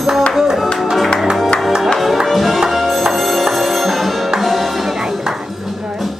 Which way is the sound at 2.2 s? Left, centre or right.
Centre.